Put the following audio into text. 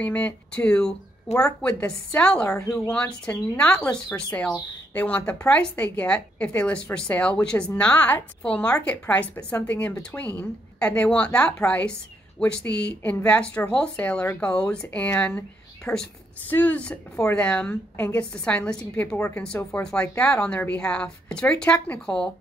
To work with the seller who wants to not list for sale. They want the price they get if they list for sale, which is not full market price, but something in between. And they want that price, which the investor wholesaler goes and pursues for them and gets to sign listing paperwork and so forth like that on their behalf. It's very technical.